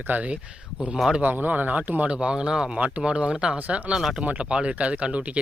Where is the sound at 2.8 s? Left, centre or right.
Right.